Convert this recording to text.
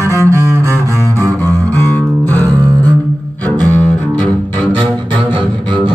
(no speech)